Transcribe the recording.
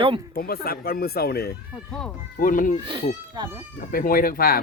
ผมมาสับก่อนมื้อเช้านี่ พูดมันผูกไปห้อยทางฟ้า